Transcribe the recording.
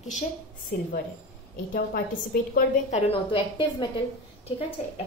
কিসের? সিলভারের। এটাও পার্টিসিপেট করবে, কারণ অত অ্যাক্টিভ মেটাল, ঠিক আছে?